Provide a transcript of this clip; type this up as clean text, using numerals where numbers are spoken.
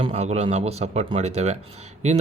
ಆಗಲು ನಾವು ಸಪೋರ್ಟ್ ಮಾಡಿದ್ದೇವೆ. ಇನ್ನು.